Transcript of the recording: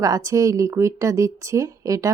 গাছে এই লিকুইডটা দিচ্ছি। এটা।